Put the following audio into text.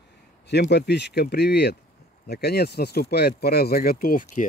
Всем подписчикам привет! Наконец наступает пора заготовки.